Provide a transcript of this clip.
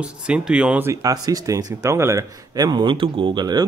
111 assistências. Então, galera, é muito gol, galera.